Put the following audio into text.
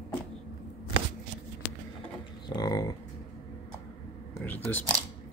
So there's this.